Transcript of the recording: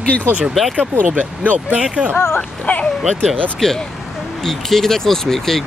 Getting closer. Back up a little bit. No, back up. Oh, okay. Right there. That's good. You can't get that close to me. Okay,